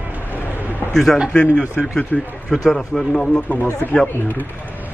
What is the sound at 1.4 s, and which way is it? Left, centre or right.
Speech, centre.